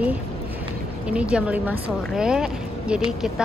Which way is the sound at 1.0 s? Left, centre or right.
Centre.